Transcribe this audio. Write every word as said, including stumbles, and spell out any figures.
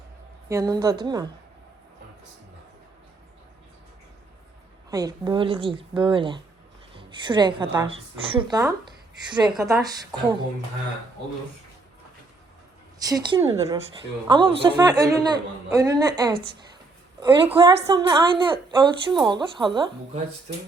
Yanında değil mi? Arkasında. Hayır, böyle değil. Böyle. Şuraya kadar. Arkasında. Şuradan şuraya kadar kom. Ha, kom- ha, olur. Çirkin mi durur? Ama bu Yok, o zaman böyle sefer önüne koyman lazım. önüne evet. Öyle koyarsam da aynı ölçü mü olur halı? Bu kaçtı?